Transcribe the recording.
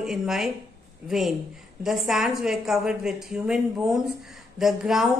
In my vein. The sands were covered with human bones. The ground